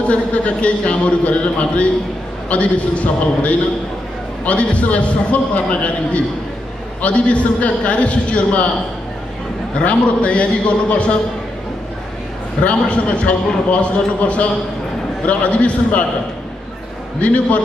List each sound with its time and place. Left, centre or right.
0.0 s a man's voice: left
9.8 s a man's voice: left
12.6 s a man's voice: left
17.2 s a man's voice: left